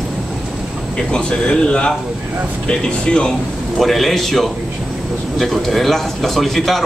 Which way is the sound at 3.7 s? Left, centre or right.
Centre.